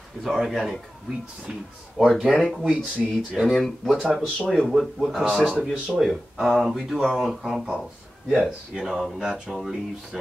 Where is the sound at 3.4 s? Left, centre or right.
Centre.